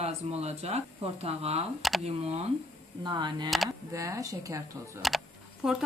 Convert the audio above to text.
Lazım olacaq portağal, limon, nanə və şəkər tozu.